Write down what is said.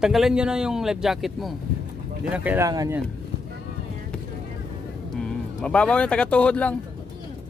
Tanggalin nyo na yung life jacket mo. Hindi na kailangan yan. Mababaw na, tagatuhod lang.